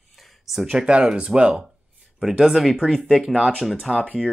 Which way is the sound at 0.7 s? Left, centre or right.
Right.